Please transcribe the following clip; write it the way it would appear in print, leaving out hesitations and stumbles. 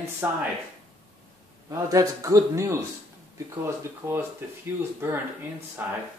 Inside. Well, that's good news, because the fuse burned inside.